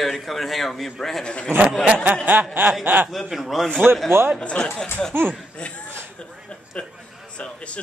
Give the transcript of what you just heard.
To come and hang out with me and Brandon. I mean, Take the flip and run. Flip what? So it's just.